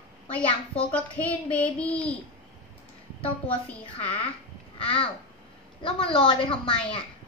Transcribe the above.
มาอย่าง Forgotten Baby เจ้าตัวสีขา อ้าว แล้วมันลอยไปทำไมอ่ะ